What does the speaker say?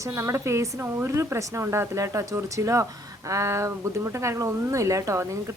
നമ്മുടെ ഫേസിന് ഒരു പ്രശ്നം ഉണ്ടാകത്തില്ല കേട്ടോ. ചൊറിച്ചിലോ ബുദ്ധിമുട്ടും കാര്യങ്ങളോ ഒന്നുമില്ല കേട്ടോ. നിങ്ങൾക്ക്.